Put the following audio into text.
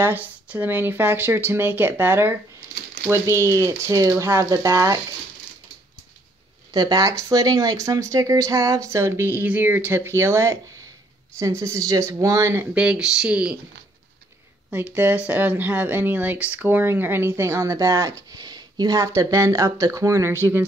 To the manufacturer to make it better would be to have the back slitting like some stickers have, so it'd be easier to peel it. Since this is just one big sheet like this, it doesn't have any like scoring or anything on the back. You have to bend up the corners. You can